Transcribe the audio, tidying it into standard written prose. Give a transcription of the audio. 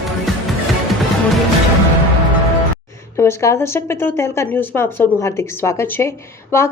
નમસ્કાર દર્શક મિત્રો, તહેલકા ન્યૂઝમાં આપ સૌનું હાર્દિક સ્વાગત છે.